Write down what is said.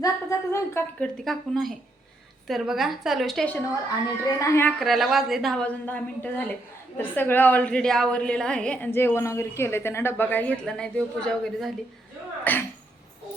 जाता जाता जाऊ काकी करते, काकू नाही. तर बघा, चालू आहे स्टेशनवर आणि ट्रेन आहे 11ला. वाजले 10 वाजून 10 मिनटं झाले. तर सगळं ऑलरेडी आवरलेलं आहे आणि जेवण वगैरे केलं, त्यांना डब्बा काय घेतला नाही, देवपूजा वगैरे झाली.